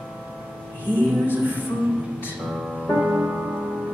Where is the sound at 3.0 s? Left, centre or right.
Right.